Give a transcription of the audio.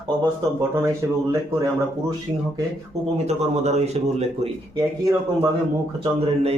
অবাস্তব ঘটনা হিসেবে উল্লেখ করে আমরা পুরুষ সিংহকে উপমিত কর্মধারয় হিসেবে উল্লেখ করি। একই রকম ভাবে মুখ চন্দ্রের ন্যায়।